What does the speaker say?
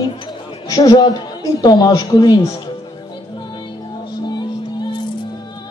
Krzyżak i Tomasz Kuliński.